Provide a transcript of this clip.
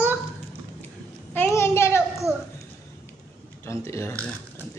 Ini jerukku. Cantik ya, cantik.